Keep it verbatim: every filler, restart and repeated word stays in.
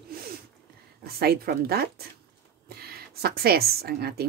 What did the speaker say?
Aside from that, success ang ating